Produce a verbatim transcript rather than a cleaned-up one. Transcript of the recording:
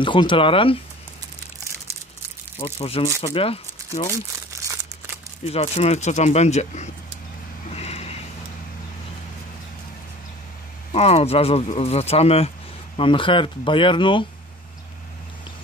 Huntelaarem. Otworzymy sobie ją i zobaczymy, co tam będzie. O, od razu odwracamy. Mamy herb Bayernu.